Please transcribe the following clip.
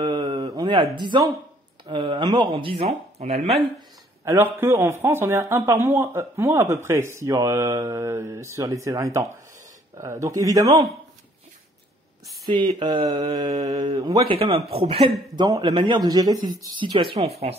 On est à 10 ans, un mort en 10 ans en Allemagne, alors qu'en France, on est à un par mois à peu près sur ces derniers temps. Donc évidemment, on voit qu'il y a quand même un problème dans la manière de gérer ces situations en France.